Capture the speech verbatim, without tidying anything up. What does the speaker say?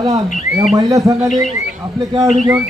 या महिला संघाने आपले खेळाडू घेऊन.